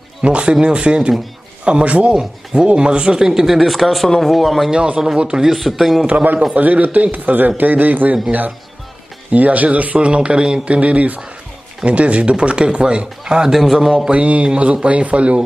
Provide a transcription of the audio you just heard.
Não recebo nenhum cêntimo. Ah, mas vou, mas as pessoas têm que entender, se calhar só não vou amanhã ou só não vou outro dia, se tenho um trabalho para fazer, eu tenho que fazer, porque é daí que vem o dinheiro. E às vezes as pessoas não querem entender isso. Entende? E depois o que é que vem? Ah, demos a mão ao Paim, mas o Paim falhou.